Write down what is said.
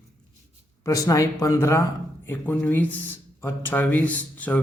प्रश्न आहे 15, 19, 28, 24.